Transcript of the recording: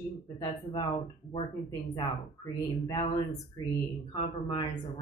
But that's about working things out, creating balance, creating compromise.